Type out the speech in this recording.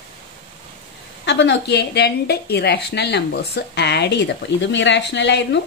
അപ്പൊ നോക്കിയേ, രണ്ട് irrational numbers add ചെയ്തപ്പോൾ ഇതും ഇറാഷണൽ ആയിരുന്നു,